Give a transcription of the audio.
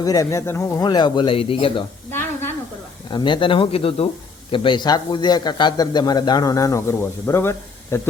વીરા, મેં તને હું લેવા બોલાવી હતી કેતો? દાણો નાનો કરવા. મેં તને શું કીધું તું કે ભાઈ, સાકુ દે કે કાતર દે, મારે દાણો નાનો કરવો છે, બરોબર? તો.